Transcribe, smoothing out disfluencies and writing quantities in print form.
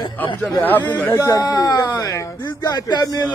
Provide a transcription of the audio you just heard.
Abuja. This guy tell me.